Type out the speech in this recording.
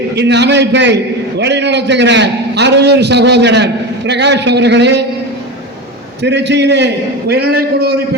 இந்த அமைப்பை வழிநடத்துகிற அருயூர் சகோதரர் பிரகாஷ் அவர்களே, திருச்சியிலே உயர்நிலைக்குழு.